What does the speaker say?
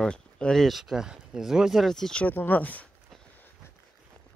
Речка из озера течет у нас.